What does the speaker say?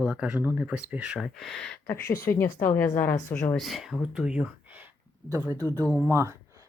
Кажу, ну не поспішай. Так що сьогодні встала, я зараз уже ось готую, доведу до ума.